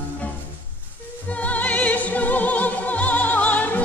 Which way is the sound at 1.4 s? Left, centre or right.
Left.